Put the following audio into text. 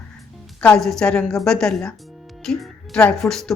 काजूचा रंग बदलला की ड्रायफ्रूट्स.